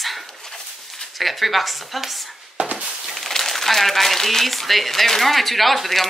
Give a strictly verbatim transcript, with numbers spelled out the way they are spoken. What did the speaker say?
So I got three boxes of puffs. I got a bag of these. They, they were normally two dollars, but they got